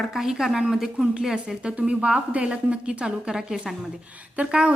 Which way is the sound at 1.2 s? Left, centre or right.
Right.